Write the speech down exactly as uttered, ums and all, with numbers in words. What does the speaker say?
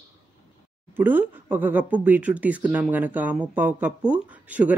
ఇప్పుడు ఒక cup beetroot తీసుకున్నాం కనుక ముప్పావు కప్పు షుగర్.